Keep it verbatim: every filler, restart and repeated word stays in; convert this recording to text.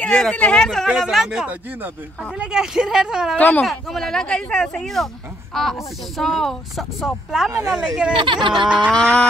Quiere decirle Gerson a la Blanca. Así le quiere decir Gerson a la Blanca. ¿Cómo? Como la Blanca dice de seguido. Ah, so, so, soplámela le quiere decir. Ah.